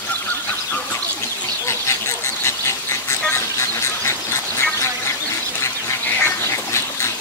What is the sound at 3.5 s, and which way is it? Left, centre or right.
Duck, left.